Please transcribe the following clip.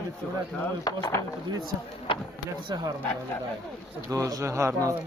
Відправляти новою поштою. Подивіться, як це гарно виглядає. Дуже гарно.